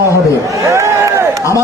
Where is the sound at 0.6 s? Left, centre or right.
Right.